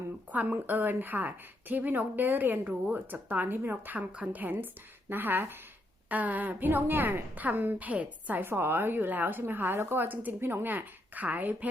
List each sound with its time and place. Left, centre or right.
0.3 s a woman's voice: right